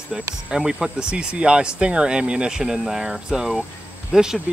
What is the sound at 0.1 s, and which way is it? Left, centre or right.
Speech, centre.